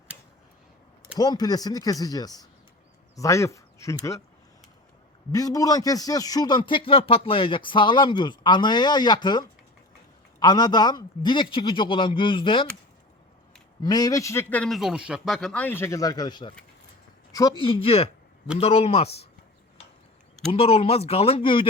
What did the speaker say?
Komplesini keseceğiz. Zayıf çünkü. Biz buradan keseceğiz. Şuradan tekrar patlayacak. Sağlam göz. Anaya yakın. Anadan direkt çıkacak olan gözden meyve çiçeklerimiz oluşacak. Bakın aynı şekilde arkadaşlar. Çok ince. Bunlar olmaz. Bunlar olmaz. Kalın gövde.